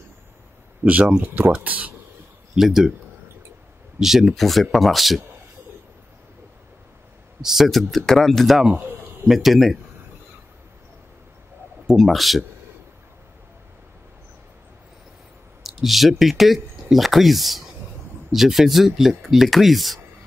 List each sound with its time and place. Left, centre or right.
0.8 s speech: right
2.5 s speech: centre
4.0 s speech: centre
7.4 s speech: centre
11.9 s speech: centre
15.6 s speech: centre